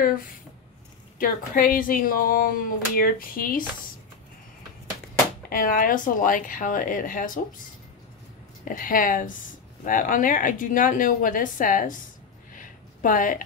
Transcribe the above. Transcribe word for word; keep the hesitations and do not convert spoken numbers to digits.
Their crazy long weird piece. And I also like how it has, oops, it has that on there. I do not know what it says, but